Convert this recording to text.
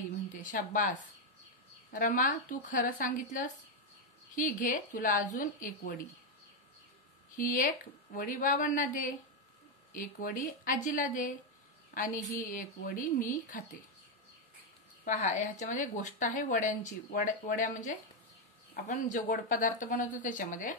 म्हणते, शाब्बास रमा, तू खरं सांगितलंस. ही घे तुला अजून एक वडी. ही एक वडी बाबांना दे, एक वडी आजीला दे आणि ही एक वडी मी खाते. पहा, ह्याच्यामध्ये गोष्ट आहे वड्यांची. वड्या म्हणजे आपण जो गोड पदार्थ बनवतो त्याच्यामध्ये.